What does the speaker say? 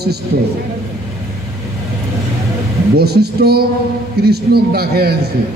বশিষ্ঠ কৃষ্ণক ডাকে আনছে।